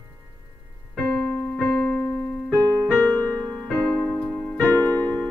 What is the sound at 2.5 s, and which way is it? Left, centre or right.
Keyboard, right.